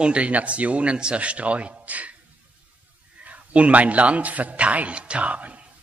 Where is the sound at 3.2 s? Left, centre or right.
Right.